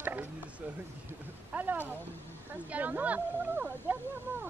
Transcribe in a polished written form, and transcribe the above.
Alors, Parce qu'alors non, non, non, dernièrement.